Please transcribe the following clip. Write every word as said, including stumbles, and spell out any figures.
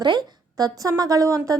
ಅಂದರೆ ತತ್ಸಮಗಳು ಅಂತ.